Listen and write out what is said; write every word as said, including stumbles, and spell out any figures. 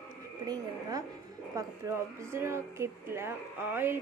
அப்படிங்கிறத பார்க்க போகிறோம். அப்சரா கிட்டில் ஆயில்.